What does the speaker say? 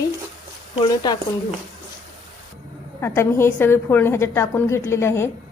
फोडणी टाकून घेऊ. आता मी हे सगळे फोडणी ह्याच्यात टाकून घेतलेले आहे.